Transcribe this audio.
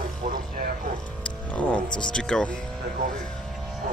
No, co jsi říkal?